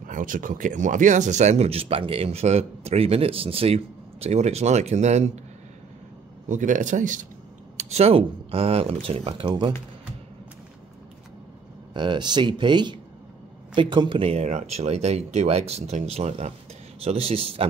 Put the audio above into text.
How to cook it and what have you. As I say, I'm going to just bang it in for 3 minutes and see what it's like, and then we'll give it a taste. So, let me turn it back over. CP, big company here actually. They do eggs and things like that. So this is, and